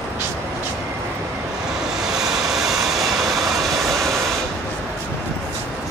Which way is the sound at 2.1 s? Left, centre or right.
Centre.